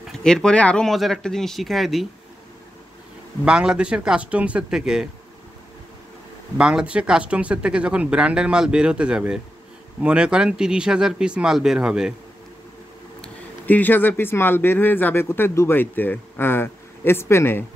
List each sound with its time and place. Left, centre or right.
0.2 s speech: centre
0.8 s speech: centre
3.4 s speech: centre
6.6 s speech: centre
13.7 s speech: left